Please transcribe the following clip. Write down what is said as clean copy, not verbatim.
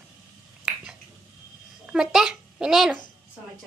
ಮತ್ತೆ ಇನ್ನೇನು? ಸಮಾಚಾರ.